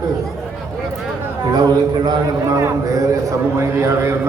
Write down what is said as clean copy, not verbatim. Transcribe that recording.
இடஒதுக்கீடாக இருந்தாலும் வேறு சமூக நீதியாக இருந்தாலும்.